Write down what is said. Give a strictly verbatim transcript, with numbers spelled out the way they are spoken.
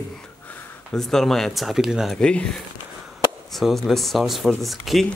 तर म यहाँ चाबी लिन आएको है। So let's search for this key.